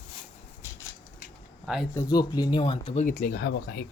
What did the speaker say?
आई तर झोपली निवांत, बघितले का? हा बघा.